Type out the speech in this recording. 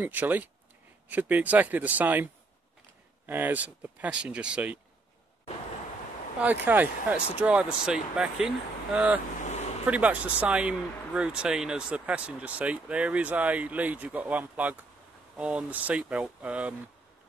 Essentially, should be exactly the same as the passenger seat. Okay, that's the driver's seat back in. Pretty much the same routine as the passenger seat. There is a lead you've got to unplug on the seatbelt.